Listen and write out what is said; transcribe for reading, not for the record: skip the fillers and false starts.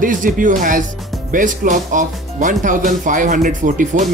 This GPU has base clock of 1544